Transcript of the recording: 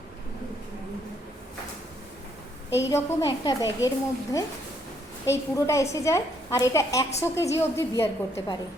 এই রকম একটা ব্যাগের মধ্যে এই পুরোটা এসে যায়, আর এটা 100 কেজি অবধি বিয়ার করতে পারে।